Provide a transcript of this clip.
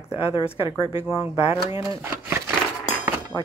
The other, it's got a great big long battery in it. Like